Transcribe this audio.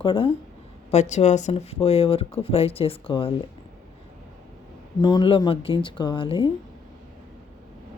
కూడా పచ్చివాసన పోయే వరకు ఫ్రై చేసుకోవాలి. నూనెలో మగ్గించుకోవాలి.